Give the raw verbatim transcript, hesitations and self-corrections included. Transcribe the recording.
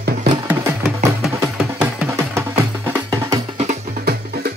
(no speech)